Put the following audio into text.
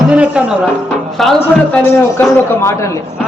నేనెట్టన్నావురా? చదువుకున్న తల్లి మీద ఒక్కరు ఒక్క మాట.